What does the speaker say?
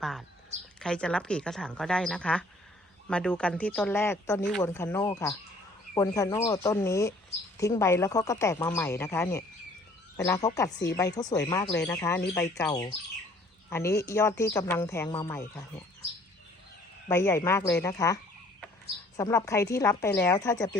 บาท ใครจะรับกี่กระถางก็ได้นะคะ มาดูกันที่ต้นแรกต้นนี้วนคาโน่ค่ะ วนคาโน่ต้นนี้ทิ้งใบแล้วเขาก็แตกมาใหม่นะคะ เนี่ย เวลาเขากัดสีใบเขาสวยมากเลยนะคะอันนี้ใบเก่า อันนี้ยอดที่กำลังแทงมาใหม่ค่ะ เนี่ย ใบใหญ่มากเลยนะคะสำหรับใครที่รับไปแล้วถ้าจะไป